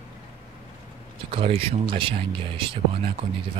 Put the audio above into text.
کارشون قشنگه، اشتباه نکنید.